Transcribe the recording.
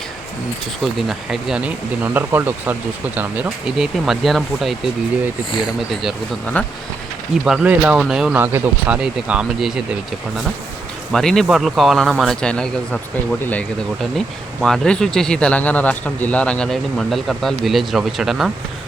చూసుకోవచ్చు దీని హైట్ కానీ దీని అండర్ క్వాలిటీ ఒకసారి చూసుకోవచ్చు అన్న మీరు. ఇదైతే మధ్యాహ్నం పూట అయితే వీడియో అయితే తీయడం అయితే జరుగుతుందన్న. ఈ బర్రెలు ఎలా ఉన్నాయో నాకైతే ఒకసారి అయితే కామెంట్ చేసి అయితే చెప్పండి అన్న. మరిన్ని బర్రెలు కావాలన్నా మన ఛానల్కి అయితే సబ్స్క్రైబ్ కొట్టి లైక్ అయితే కొట్టండి. మా అడ్రస్ వచ్చేసి తెలంగాణ రాష్ట్రం, జిల్లా రంగారెడ్డి, మండల్ కడ్తాల్, విలేజ్ రవిచడన్న.